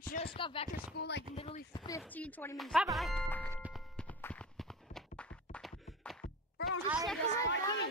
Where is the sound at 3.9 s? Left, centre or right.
Centre.